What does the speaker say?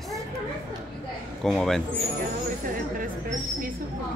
Como ven.